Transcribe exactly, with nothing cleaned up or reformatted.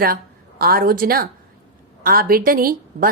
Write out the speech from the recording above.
ఆ రోజున ఆ బిడ్డని.